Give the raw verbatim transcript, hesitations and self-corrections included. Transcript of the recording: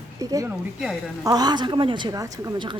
이게? 이거는 우리 게 아니라는. 아, 잠깐만요. 제가 잠깐만 잠깐.